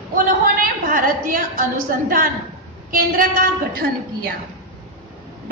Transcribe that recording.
उन्होंने भारतीय अनुसंधान केंद्र का गठन किया।